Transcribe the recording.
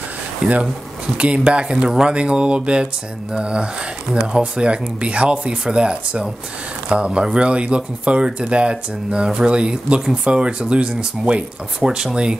You know, getting back into running a little bit, and you know, hopefully I can be healthy for that. So I'm really looking forward to that, and really looking forward to losing some weight. Unfortunately,